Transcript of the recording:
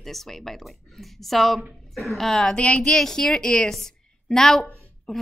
This way, by the way. So the idea here is now.